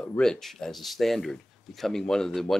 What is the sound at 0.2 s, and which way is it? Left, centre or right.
Speech, centre.